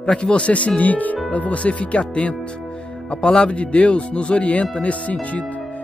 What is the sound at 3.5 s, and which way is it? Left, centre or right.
Speech, left.